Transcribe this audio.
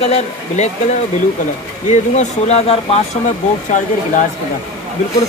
Colour, black colour और blue colour. ये दे दूंगा 16,500 में box charger glass के साथ, बिल्कुल।